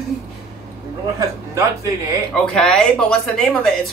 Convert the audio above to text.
It has nuts in it. Okay, but what's the name of it? It's